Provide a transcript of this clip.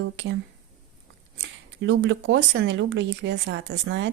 Люблю коси, не люблю їх в'язати. Знаєте?